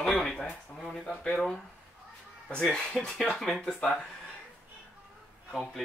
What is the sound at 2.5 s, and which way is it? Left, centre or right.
Speech, centre.